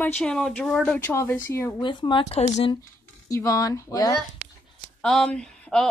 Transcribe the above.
My channel, Gerardo Chavez here with my cousin Ivan. Yeah.